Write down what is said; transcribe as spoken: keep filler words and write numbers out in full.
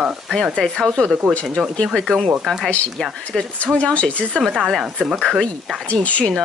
朋友在操作的过程中，一定会跟我刚开始一样，这个葱姜水汁这么大量，怎么可以打进去呢？